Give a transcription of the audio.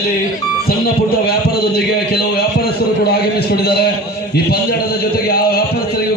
ಸಣ್ಣ ಪುಟ್ಟ ವ್ಯಾಪಾರದೊಂದಿಗೆ ಕೆಲವು ವ್ಯಾಪಾರಸ್ಥರು ಕೂಡ ಆಗಮಿಸಿಕೊಂಡಿದ್ದಾರೆ. ಈ ಪಂದ್ಯಾಟದ ಜೊತೆಗೆ ಆ ವ್ಯಾಪಾರಸ್ಥರಿಗೂ.